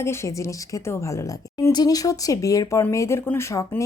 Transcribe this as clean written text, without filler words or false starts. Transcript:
সে জিনিস খেতেও ভালো লাগে। জিনিস হচ্ছে বিয়ের পর মেয়েদের কোনো শখ নেই।